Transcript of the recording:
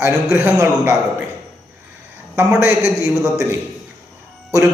അനുഗ്രഹങ്ങൾ ഉണ്ടാകട്ടെ. നമ്മുടെയൊക്കെ ജീവിതത്തിൽ ഒരു